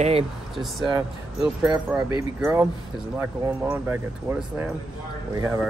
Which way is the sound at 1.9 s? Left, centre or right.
Centre.